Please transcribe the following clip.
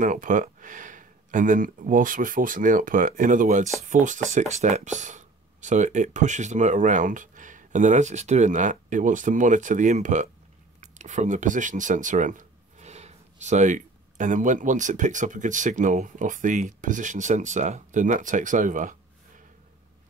Output, and then whilst we're forcing the output, in other words, force the 6 steps, so it pushes the motor round, and then as it's doing that, it wants to monitor the input from the position sensor in. So, and then once it picks up a good signal off the position sensor, then that takes over.